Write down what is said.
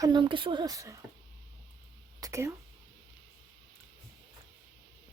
반 넘게 쏟았어요. 어떡해요?